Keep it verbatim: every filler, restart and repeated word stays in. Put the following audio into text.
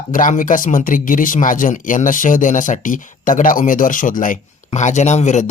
ग्रामविकास मंत्री गिरीश महाजन यांना शह देण्यासाठी तगडा उमेदवार शोधलाय. महाजनांविरुद्ध.